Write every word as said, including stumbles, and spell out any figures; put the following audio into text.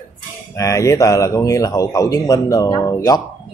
À, giấy tờ là có nghĩa là hộ khẩu chứng minh rồi gốc.